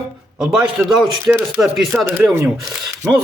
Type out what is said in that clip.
От бачите, дав 450 гривнів. Ну,